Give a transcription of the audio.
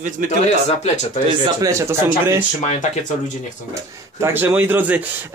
To jest zaplecze, to jest zaplecze, to są gry. Trzymają takie, co ludzie nie chcą grać. Także moi drodzy,